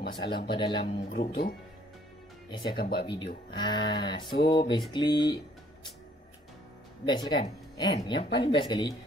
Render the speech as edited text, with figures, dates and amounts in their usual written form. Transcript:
Masalah apa dalam group tu, AC akan buat video. So basically best lah kan? And yang paling best sekali,